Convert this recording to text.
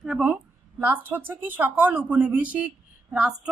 এবং লাস্ট হচ্ছে কি, সকল উপনিবেশিক রাষ্ট্র।